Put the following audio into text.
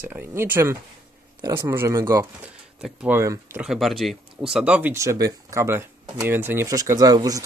Ani niczym. Teraz możemy go, tak powiem, trochę bardziej usadowić, żeby kable mniej więcej nie przeszkadzały w użytkowaniu.